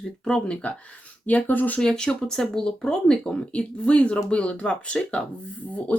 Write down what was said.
Від пробника. Я кажу, що якщо б це було пробником, і ви зробили два пшика в